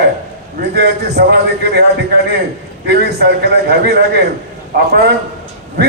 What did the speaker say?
विजयाची सभा देखील या ठिकाणी 23 तारखेला घ्यावी लागेल. आपण.